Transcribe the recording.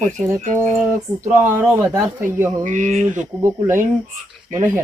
પડશે ને કે કૂતરો હારો વધારે થઈ ગયો. હું ધોકું બોકું લઈને મને.